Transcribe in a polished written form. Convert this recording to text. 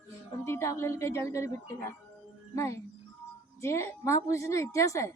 पण तिथं आपल्याला काही जानकारी भेटते का? नाही. जे महापुरुषांचा इतिहास आहे.